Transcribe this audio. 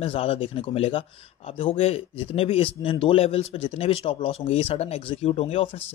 में ज़्यादा देखने को मिलेगा। आप देखोगे जितने भी इन दो लेवल्स पे जितने भी स्टॉप लॉस होंगे ये सडन एग्जीक्यूट होंगे और फिर।